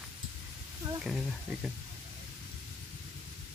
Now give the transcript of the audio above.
Kene lah ikan.